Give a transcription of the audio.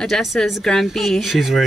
Odessa's grumpy. She's worried.